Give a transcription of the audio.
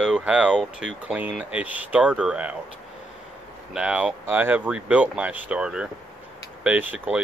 How to clean a starter out. Now, I have rebuilt my starter. Basically,